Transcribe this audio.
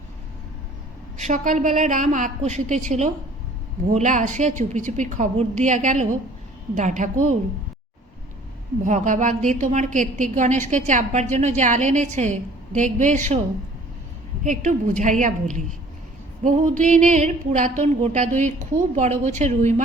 সকালবেলা রাম আখ কষিতেছিল, ভোলা আসিয়া চুপি চুপি খবর দিয়া গেল, দা ঠাকুর, ভগাবাগদি তোমার কেত্তিক গণেশকে চাপবার জন্য জাল এনেছে, দেখবে এসো। একটু বুঝাইয়া বলি। বহুদিনের পুরাতন গোটা দুই খুব বড় গোছের রুই।